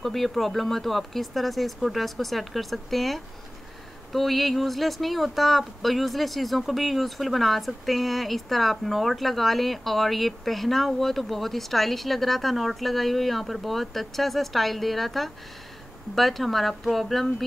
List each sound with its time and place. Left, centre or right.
0.0 s speech: centre